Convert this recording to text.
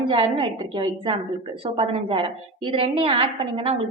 15,000 எடுத்திருக்கேன் எக்ஸாம்பிளுக்கு. ஸோ 15,000. இது ரெண்டையும் ஆட் பண்ணிங்கன்னா உங்களுக்கு.